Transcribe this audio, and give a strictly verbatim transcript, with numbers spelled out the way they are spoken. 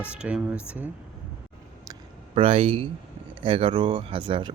Time হয়েছে প্রায় এগারো হাজার।